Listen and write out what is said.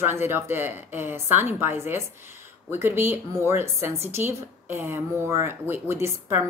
Transit of the sun in Pisces, we could be more sensitive, more with this